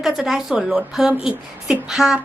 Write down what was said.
ก็จะได้ส่วนลดเพิ่มอีก 15